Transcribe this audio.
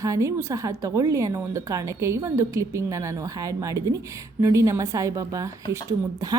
ನೀವು ಸಹ ತಗೊಳ್ಳಿ ಅನ್ನೋ ಒಂದು ಕಾರಣಕ್ಕೆ ಈ ಒಂದು ಕ್ಲಿಪ್ಪಿಂಗ್ನ ನಾನು ಆ್ಯಡ್ ಮಾಡಿದ್ದೀನಿ. ನೋಡಿ, ನಮ್ಮ ಸಾಯಿಬಾಬಾ ಎಷ್ಟು ಮುದ್ದಾಗಿ.